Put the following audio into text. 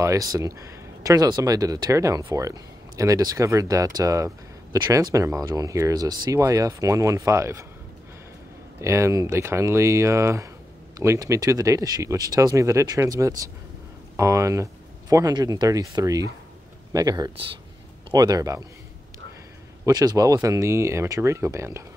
Device, and turns out somebody did a teardown for it, and they discovered that the transmitter module in here is a CYF115, and they kindly linked me to the data sheet, which tells me that it transmits on 433 megahertz, or thereabout, which is well within the amateur radio band.